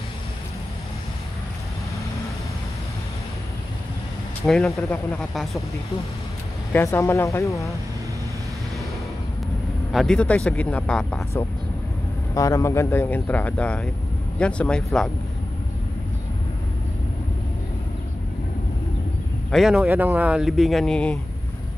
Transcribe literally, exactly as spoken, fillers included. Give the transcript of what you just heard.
Ngayon lang talaga ako nakapasok dito. Kaya sama lang kayo ha. Ah, dito tayo sa gitna papasok para maganda yung entrada. Diyan sa may flag. Ayan o, yan ang uh, libingan ni